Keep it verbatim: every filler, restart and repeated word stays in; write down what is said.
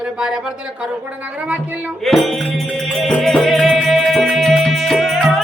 భార్య భర్తలు కరువు కూడా నగరం అక్కిళ్ళు.